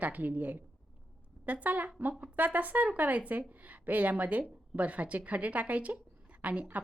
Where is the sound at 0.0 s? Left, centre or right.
Right.